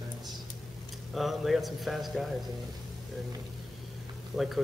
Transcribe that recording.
They got some fast guys, and like Coach.